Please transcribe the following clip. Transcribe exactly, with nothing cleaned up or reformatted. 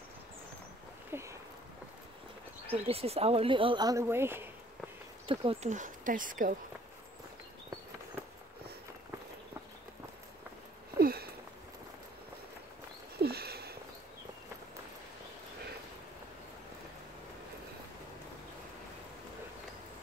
Okay. So this is our little alleyway to go to Tesco.